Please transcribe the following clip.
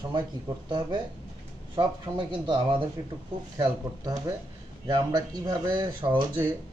সময় কি করতে হবে, সব সময় কিন্তু আমাদেরকে একটু খুব খেয়াল করতে হবে যে আমরা কিভাবে সহজে।